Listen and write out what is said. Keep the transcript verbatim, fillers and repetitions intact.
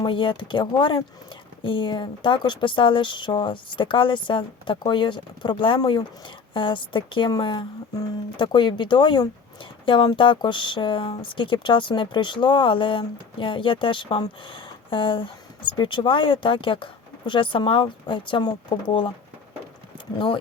Моє таке горе. І також писали, що стикалися з такою проблемою, з такими, такою бідою. Я вам також, скільки б часу не пройшло, але я, я теж вам співчуваю, так як вже сама в цьому побула. Ну.